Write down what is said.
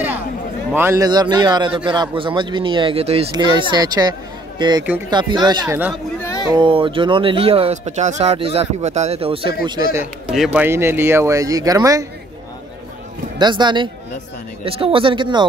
माल नज़र नहीं आ रहा है तो फिर आपको समझ भी नहीं आएगी, तो इसलिए इससे अच्छा है कि क्योंकि काफ़ी रश है ना, तो जिन्होंने लिया हुआ है 50-60 इजाफी बता देते, उससे पूछ लेते हैं। ये भाई ने लिया हुआ है जी, गर्म है 10 दाने, 10 दाने। इसका वज़न कितना?